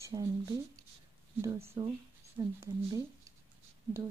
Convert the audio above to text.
96, 297।